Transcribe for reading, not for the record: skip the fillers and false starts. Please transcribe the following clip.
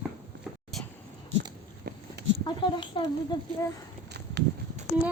Arkadaşlar, burada bir ne?